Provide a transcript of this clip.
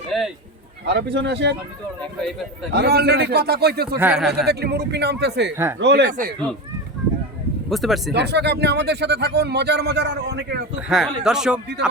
আরো পিছনে আসেন। তুমি অলরেডি কথা কইতেছো, এর মধ্যে দেখলি মুরব্বি নামতেছে। হ্যাঁ। ঠিক আছে, বুঝতে পারছি, হ্যাঁ। দর্শক আপনি আমাদের সাথে থাকুন, মজার মজার আর অনেক হ্যাঁ দর্শক।